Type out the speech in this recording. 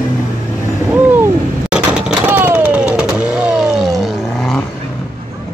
Woo! Oh! Oh!